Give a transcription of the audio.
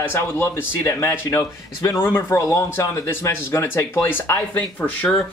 I would love to see that match. You know, it's been rumored for a long time that this match is going to take place. I think for sure